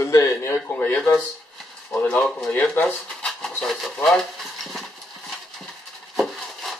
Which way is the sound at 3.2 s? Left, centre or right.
Centre.